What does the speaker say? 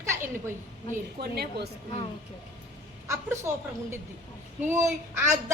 ఎన్ని పోయి నీళ్ళు. కొన్నే పోసుకో. ఓకే. అప్పుడు సూపర్గా ఉండిద్ది. నువ్వు ఆ.